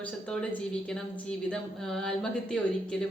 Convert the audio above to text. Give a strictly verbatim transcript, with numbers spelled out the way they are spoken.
സന്തോഷത്തോടെ ജീവിക്കണം. ജീവിതം ആത്മഹത്യ ഒരിക്കലും.